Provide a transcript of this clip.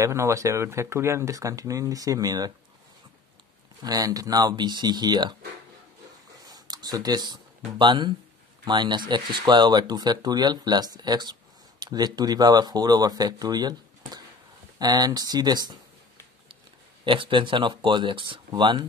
Over 7 factorial, and this continue in the same manner. And now we see here, so this 1 minus x square over 2 factorial plus x raised to the power 4 over factorial, and see this expansion of cos x, 1.